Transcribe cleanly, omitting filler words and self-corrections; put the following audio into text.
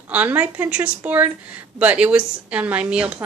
On my Pinterest board, but it was on my meal